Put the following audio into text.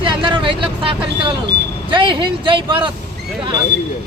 అందరూ రైతులకు సహకరించగలరు. జై హింద్, జై భారత్.